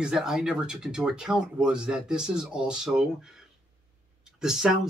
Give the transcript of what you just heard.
That I never took into account was that this is also the sound.